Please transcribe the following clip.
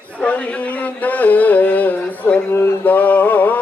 Syed Sardar.